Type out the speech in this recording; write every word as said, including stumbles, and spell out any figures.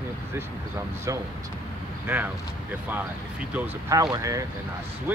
In position because I'm zoned. Now, if I if he throws a power hand and I switch.